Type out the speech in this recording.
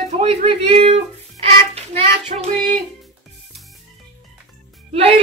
Toys Review, Act Naturally.